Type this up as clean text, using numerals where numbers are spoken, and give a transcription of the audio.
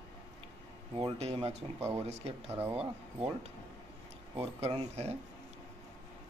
Voltage maximum power इसकी 18 volt और current है।